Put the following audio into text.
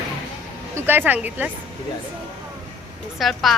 तू काय सांगितलंस? मिसळ पाव.